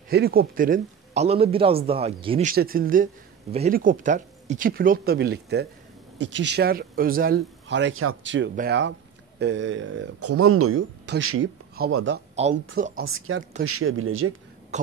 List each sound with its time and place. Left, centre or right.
0.1 s speech: right
2.5 s speech: right
13.0 s speech: right
13.4 s speech: right
13.7 s speech: right
14.7 s throat clearing: right